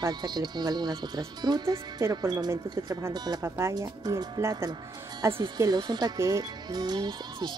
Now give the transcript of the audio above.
Falta que le ponga algunas otras frutas, pero por el momento estoy trabajando con la papaya y el plátano. Así es que los empaqué y así.